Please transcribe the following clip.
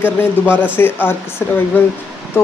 कर रहे हैं दोबारा से आर्क सर्वाइवल। तो।